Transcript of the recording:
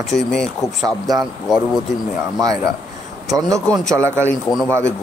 5ই মে খুব সাবধান গর্ভবতী মায়েরা। চন্দ্রগ্রহণ চলাকালীন কোনোভাবে।